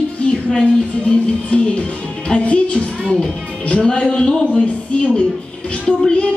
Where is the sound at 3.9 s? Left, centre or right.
Left.